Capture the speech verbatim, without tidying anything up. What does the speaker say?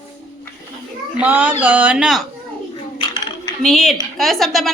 મગન. મિહિર, કયો શબ્દ?